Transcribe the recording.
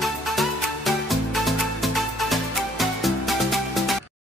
(no speech)